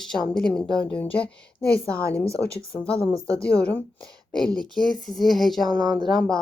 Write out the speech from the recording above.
Dilimin döndüğünce neyse halimiz o çıksın falımızda diyorum. Belli ki sizi heyecanlandıran bazı